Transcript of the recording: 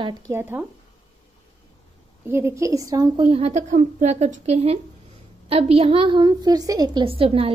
Start किया था। ये देखिए, इस राउंड को यहाँ तक हम पूरा कर चुके हैं। अब यहाँ हम फिर से एक क्लस्टर बना।